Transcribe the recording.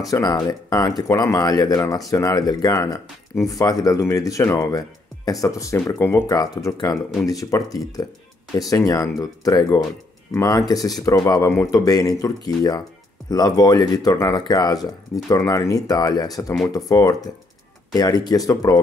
Nazionale anche con la maglia della nazionale del Ghana. Infatti dal 2019 è stato sempre convocato giocando 11 partite e segnando 3 gol. Ma anche se si trovava molto bene in Turchia, la voglia di tornare a casa, di tornare in Italia è stata molto forte e ha richiesto proprio